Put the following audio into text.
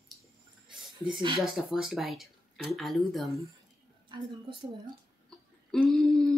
This is just the first bite and aloo dum. Aloo dum कस्तो भयो?